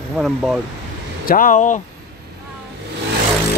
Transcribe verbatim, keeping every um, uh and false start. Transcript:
Come un bol. Ciao!